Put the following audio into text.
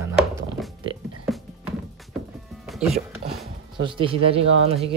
なと思って。よいしょ。そして左側のヒゲ。